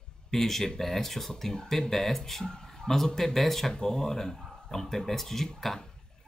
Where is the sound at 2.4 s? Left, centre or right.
Left.